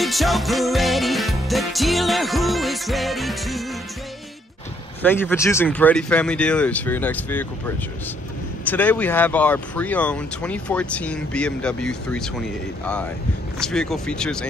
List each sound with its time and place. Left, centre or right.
0.0 s music: centre
5.0 s speech: centre
13.6 s speech: centre